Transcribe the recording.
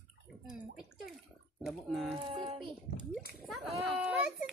Picture. Labo na. Sipi. Sama ka.